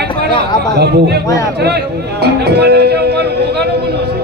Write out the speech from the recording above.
બાપુ. મારું ગોગાનું બોલવું છે.